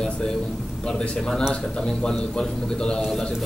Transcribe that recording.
Hace un par de semanas, que también cuál es un poquito la situación.